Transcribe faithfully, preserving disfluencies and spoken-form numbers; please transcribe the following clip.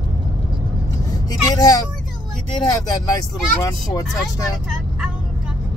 He did have he did have that nice little run for a touchdown.